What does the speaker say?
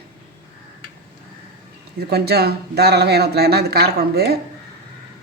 இது கொஞ்சம் தாராளமாக எண்ணெய் ஊற்றலாம், ஏன்னா இது காரக்குழம்பு.